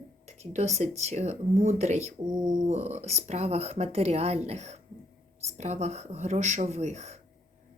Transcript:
Такий досить мудрий у справах матеріальних, справах грошових.